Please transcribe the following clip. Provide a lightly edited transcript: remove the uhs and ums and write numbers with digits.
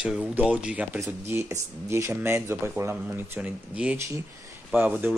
C'avevo Udogie che ha preso 10 e mezzo, poi con la munizione 10, poi avevo